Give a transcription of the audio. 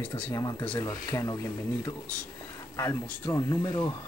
Y amantes de lo arcano, bienvenidos al mostrón número